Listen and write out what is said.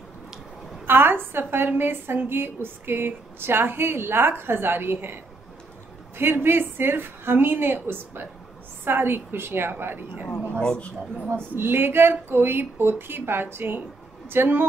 आज सफ़र में संगी उसके चाहे लाख हजारी हैं, फिर भी सिर्फ हम ही ने उस पर सारी खुशियाँ वारी हैं। लेगर कोई पोथी बाचें जन्मों।